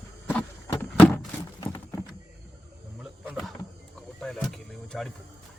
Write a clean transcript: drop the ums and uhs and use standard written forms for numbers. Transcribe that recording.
നമ്മൾ കോട്ടയിലാക്കി ചാടിപ്പോവും.